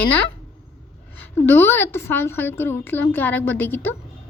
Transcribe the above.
না? দূর, এত ফাল ফাল করে উঠলাম কি আরেকবার দেখি তো।